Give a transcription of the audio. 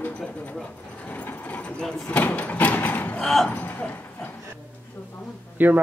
You remember?